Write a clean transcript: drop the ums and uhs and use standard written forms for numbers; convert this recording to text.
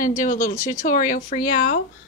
Do a little tutorial for y'all.